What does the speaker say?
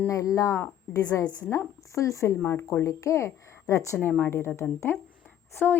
ಎಲ್ಲ ಡಿಸೈರ್ಸನ್ನ ಫುಲ್ಫಿಲ್ ಮಾಡ್ಕೊಳ್ಳಿಕ್ಕೆ ರಚನೆ ಮಾಡಿರೋದಂತೆ. ಸೊ.